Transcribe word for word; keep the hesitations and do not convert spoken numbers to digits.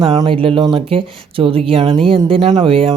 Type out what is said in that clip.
നാണമില്ലല്ലോ എന്നൊക്കെ ചോദിക്കുകയാണ്. നീ എന്തിനാണ്?